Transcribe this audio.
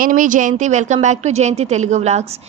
నేను మీ Jayanthi. Welcome back to Jayanthi Telugu vlogs.